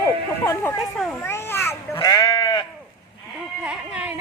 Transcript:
ก ทุกคนเขาก็ส่ง ไม่อยากดู ดูแพะไง。